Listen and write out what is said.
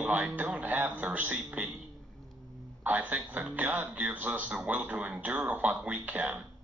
I don't have their CP. I think that God gives us the will to endure what we can.